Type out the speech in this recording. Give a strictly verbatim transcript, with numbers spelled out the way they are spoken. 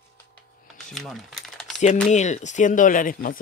cien mil, cien dólares más.